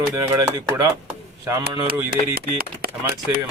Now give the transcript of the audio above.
ದಿನಗಳಲ್ಲಿ ಕೂಡ ಶಾಮಣ್ಣವರು ಇದೇ ರೀತಿ ಸಮಾಜ ಸೇವೆ.